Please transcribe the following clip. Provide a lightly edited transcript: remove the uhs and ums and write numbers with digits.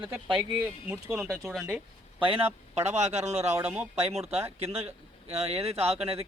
అయితే పైకి ముడుచుకొని ఉంటాయి చూడండి. పైన పడవ ఆకారంలో రావడము, పై ముడత, కింద ఏదైతే ఆకు అనేది.